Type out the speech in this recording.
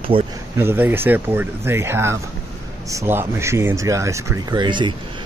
You know, the Vegas airport, they have slot machines, guys. Pretty crazy.